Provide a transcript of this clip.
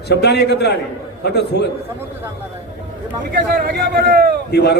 शब्दाने एकत्र आले फक्त ही.